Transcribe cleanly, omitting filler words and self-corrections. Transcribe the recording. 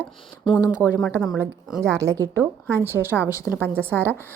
3 കോഴിമുട്ട നമ്മൾ ജാറിലേക്ക് ഇട്ടു. അതിനുശേഷം ആവശ്യത്തിന് പഞ്ചസാര.